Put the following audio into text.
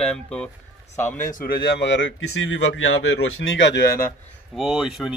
Time तो सामने सूरज है, मगर किसी भी वक्त यहाँ पे रोशनी का जो है ना वो इशू नहीं।